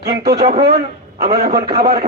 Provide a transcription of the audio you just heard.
কিন্তু যখন আমরা খাবার।